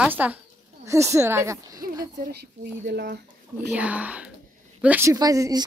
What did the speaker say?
Asta? Săraca. Imediat ți arăt și puii de la... Ia. Bă, dar ce faci? Zici.